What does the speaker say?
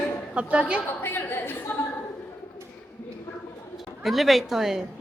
갑자기? 엘리베이터에.